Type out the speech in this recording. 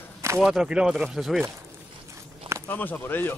4 kilómetros de subida. Vamos a por ello.